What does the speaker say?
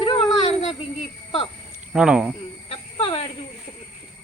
ഉള്ളായിരുന്നേ പിങ്കി ഇപ്പം. ആണോ? എപ്പ മേടിച്ച് കുടിച്ചു.